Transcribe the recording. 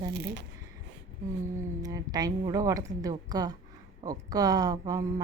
అండి. టైం కూడా పడుతుంది. ఒక్క ఒక్క.